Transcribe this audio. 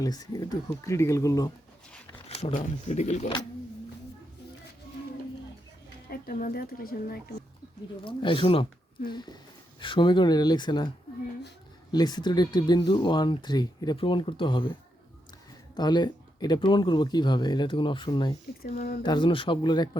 লিখছি, এটা তো খুব ক্রিটিক্যাল করলো, প্রশ্নটা অনেক ক্রিটিক্যাল করা। একটা মান দেওয়া থাকলে না একটা। এই শোনো, সমীকরণ এটা লিখছে না, লেখচিত্রটি একটি বিন্দু 1 3, এটা প্রমাণ করতে হবে। তাহলে এটা প্রমাণ করবো কিভাবে? এটা তো কোনো অপশন নাই। এক্স এর মান। তার জন্য সবগুলোর এক।